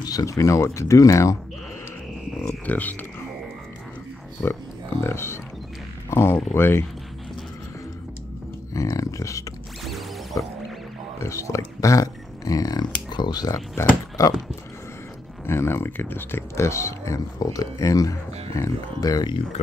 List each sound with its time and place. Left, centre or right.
0.0 s speech: left
2.6 s speech: left
4.4 s speech: left
8.7 s speech: left
9.8 s music: centre
11.1 s speech: left
13.8 s speech: left
15.4 s speech: left